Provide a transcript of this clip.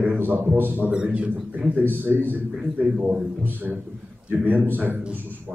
Teremos aproximadamente entre 36% e 39% de menos recursos.